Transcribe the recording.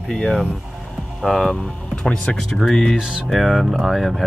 p.m., 26 degrees, and I am heading.